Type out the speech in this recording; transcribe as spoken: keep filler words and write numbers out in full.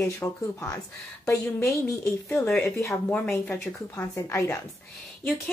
Digital coupons, but you may need a filler if you have more manufacturer coupons than items. You can